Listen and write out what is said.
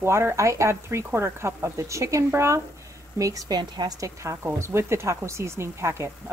Water. I add 3/4 cup of the chicken broth. Makes fantastic tacos with the taco seasoning packet.